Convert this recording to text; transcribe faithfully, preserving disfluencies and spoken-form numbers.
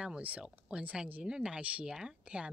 나무속, 원산지는 아시아, 대한.